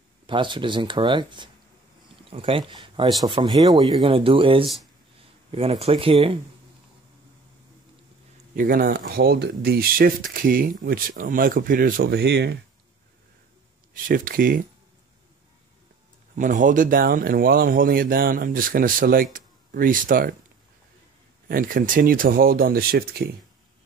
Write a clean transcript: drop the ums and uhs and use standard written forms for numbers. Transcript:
Password is incorrect. Okay. All right, so from here, what you're going to do is you're going to click here. You're going to hold the shift key, which on my computer is over here. Shift key. I'm going to hold it down, and while I'm holding it down, I'm just going to select restart and continue to hold on the shift key.